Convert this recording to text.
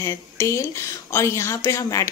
है तेल और यहाँ पे हम ऐड।